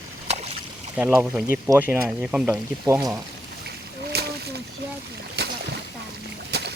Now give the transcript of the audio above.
Cas los puag saum ncej puab si no, ces koj nplawm ncej puab los.